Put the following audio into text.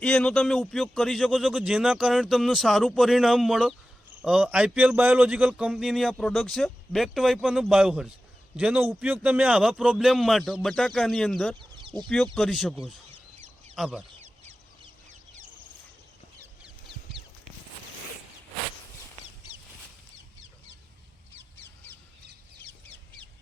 એનો તમે ઉપયોગ કરી શકો છો કે જેના કારણે તમને સારું પરિણામ મળે. આઈપીએલ બાયોલોજીકલ કંપનીની આ પ્રોડક્ટ છે બેક્ટ વાઇપર અને બાયોહર્સ, જેનો ઉપયોગ તમે આવા પ્રોબ્લેમ માટે બટાકાની અંદર ઉપયોગ કરી શકો છો. આભાર.